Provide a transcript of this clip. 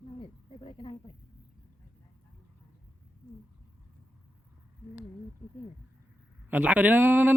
นั่งเล่นได้บ่ได้ก็นั่งไป มันได้อย่างนี้จริงๆเลย อันลักเลยนะ